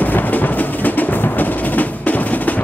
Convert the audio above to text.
(no speech)